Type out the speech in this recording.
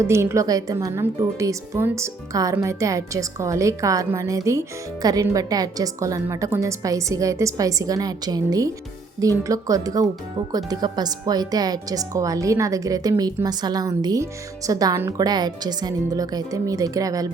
దీంట్లోకి అయితే మనం 2 టీ స్పూన్స్ కారం అయితే యాడ్ చేసుకోవాలి. కారం అనేది కర్రీని బట్టి యాడ్ చేసుకోవాలన్నమాట. కొంచెం స్పైసీగా అయితే స్పైసీగానే యాడ్ చేయండి. దీంట్లో కొద్దిగా ఉప్పు, కొద్దిగా పసుపు అయితే యాడ్ చేసుకోవాలి. నా దగ్గర అయితే మీట్ మసాలా ఉంది, సో దాన్ని కూడా యాడ్ చేశాను ఇందులోకి అయితే. మీ దగ్గర అవైలబుల్.